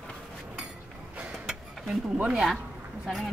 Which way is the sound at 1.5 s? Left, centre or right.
Centre.